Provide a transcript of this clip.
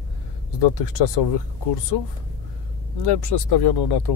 Z dotychczasowych kursów przestawiono na tą